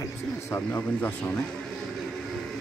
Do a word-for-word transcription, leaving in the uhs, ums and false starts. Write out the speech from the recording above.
Você já sabe, né? A organização, né?